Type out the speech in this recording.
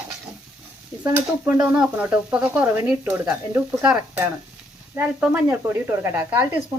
ഈ സമയത്ത് ഉപ്പുണ്ടോ എന്ന് നോക്കണം കേട്ടോ. ഉപ്പൊക്കെ കുറവിന് ഇട്ട് കൊടുക്കാം. എന്റെ ഉപ്പ് കറക്റ്റാണ്. ഒരല്പം മഞ്ഞൾപ്പൊടി ഇട്ട് കൊടുക്കട്ടെ. 1/4 ടീസ്പൂൺ.